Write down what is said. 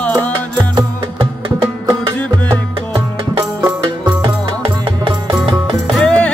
যেন খুঁজবে কোন।